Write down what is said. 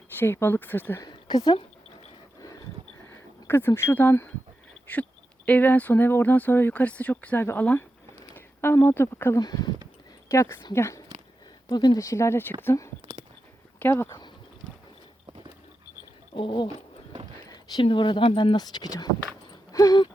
Şey, balık sırtı. Kızım. Kızım şuradan şu ev en son ev, oradan sonra yukarısı çok güzel bir alan. Ama dur bakalım. Gel kızım gel. Bugün de şelale çıktım. Gel bakalım. Oo. Şimdi buradan ben nasıl çıkacağım?